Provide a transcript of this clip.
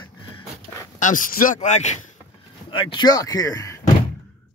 I'm stuck like Chuck here.